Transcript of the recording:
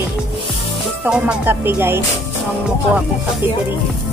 Gusto ko magkape, guys. Ang mukuha ko kape diri.